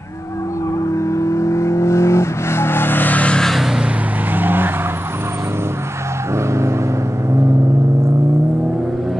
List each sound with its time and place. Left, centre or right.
0.8 s vehicle: left
3.3 s vehicle: centre
4.4 s vehicle: right
6.3 s vehicle: right